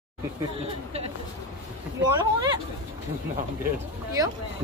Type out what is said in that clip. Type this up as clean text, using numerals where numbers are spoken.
You want to hold it? No, I'm good. You?